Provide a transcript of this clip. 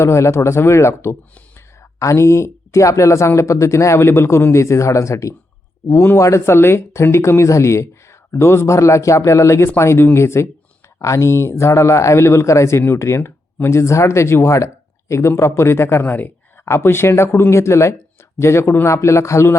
व्हायला थोडासा वेळ लागतो आणि ते आपल्याला चांगल्या पद्धतीने अवेलेबल करून द्यायचे झाडांसाठी. ऊन वाढत चाललं आहे, थंडी कमी झाली आहे. डोस भरला की आपल्याला लगेच पाणी देऊन घ्यायचं आहे आणि झाडाला अवेलेबल करायचे न्यूट्रियंट, म्हणजे झाड त्याची वाढ एकदम प्रॉपररित्या करणार आहे. आपण शेंडा खुडून घेतलेला आहे, ज्याच्याकडून आपल्याला खालून.